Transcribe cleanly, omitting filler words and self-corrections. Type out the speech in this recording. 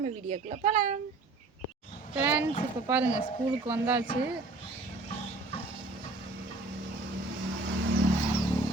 நம்ம வீடியோக்குள்ளே போகலாம். ஃப்ரெண்ட்ஸ், இப்போ பாருங்கள், ஸ்கூலுக்கு வந்தாச்சு.